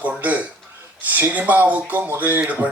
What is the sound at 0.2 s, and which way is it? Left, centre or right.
Speech, right.